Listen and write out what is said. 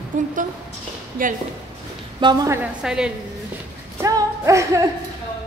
Punto y algo. Vamos a lanzar el... ¡Chao!